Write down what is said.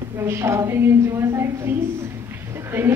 Go shopping and do as I please. Then you